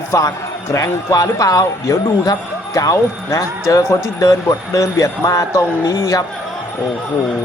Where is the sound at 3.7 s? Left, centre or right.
Left.